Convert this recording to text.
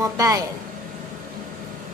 Mobile.